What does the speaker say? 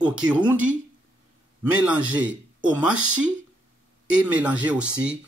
au Kirundi, mélangé au Mashi et mélangé aussi